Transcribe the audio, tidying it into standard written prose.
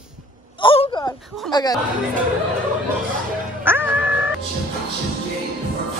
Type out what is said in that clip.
Oh god. Okay. Ah!